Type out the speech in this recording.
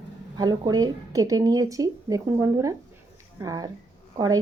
ভালো করে কেটে নিয়েছি দেখুন বন্ধুরা। আর কড়াই।